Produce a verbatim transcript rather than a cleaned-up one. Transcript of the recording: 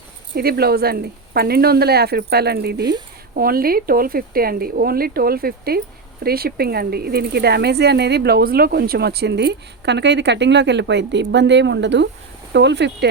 ఇది బ్లౌజ్ అండి. పన్నెండు వందల యాభై రూపాయలండి ఇది. Only twelve fifty అండి. Only twelve fifty, free shipping అండి. దీనికి డ్యామేజ్ అనేది బ్లౌజ్లో కొంచెం వచ్చింది కనుక ఇది కటింగ్లోకి వెళ్ళిపోయింది, ఇబ్బంది ఏమి ఉండదు. Twelve fifty.